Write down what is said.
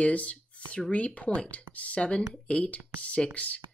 Is 3.786.